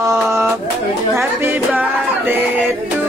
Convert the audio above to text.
Happy birthday to.